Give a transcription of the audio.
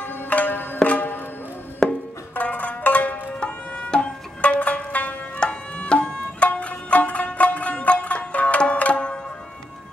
(no speech)